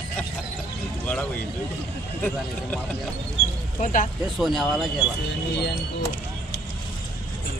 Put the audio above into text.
कोणता? ते सोन्यावाला गेला.